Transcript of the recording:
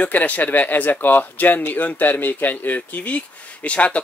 Gyökeresedve ezek a Jenny öntermékeny kivik, és hát a